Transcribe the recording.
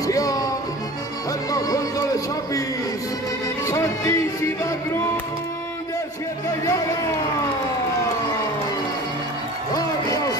El conjunto de Chapis, Santísima Cruz de Siete Llagas. Barrio.